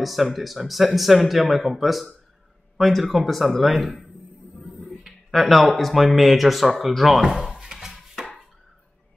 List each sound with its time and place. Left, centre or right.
0.0 s speech: centre
4.6 s a sound: centre
5.3 s speech: centre
7.6 s dishes: centre